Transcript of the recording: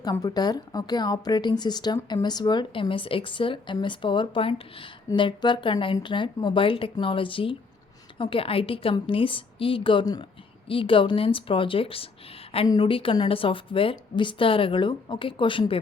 Computer, okay, operating system, MS Word, MS Excel, MS PowerPoint, network and internet, mobile technology, okay, IT companies, e governance projects and Nudi Kannada software, ವಿಸ್ತಾರಗಳು, okay, question paper.